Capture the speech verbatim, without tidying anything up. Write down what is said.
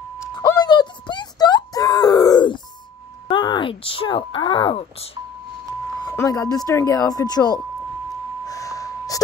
Oh my god, just please stop this! Fine, chill out. Oh my god, this is starting to get out of control.